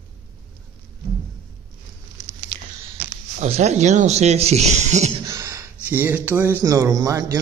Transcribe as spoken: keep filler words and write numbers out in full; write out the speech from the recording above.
O sea, yo no sé si, si esto es normal. Yo